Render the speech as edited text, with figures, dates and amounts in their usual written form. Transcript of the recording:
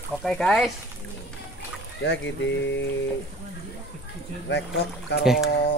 Oke guys. Ya lagi di rekod karo.